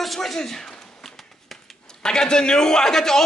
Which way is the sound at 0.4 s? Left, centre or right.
Centre.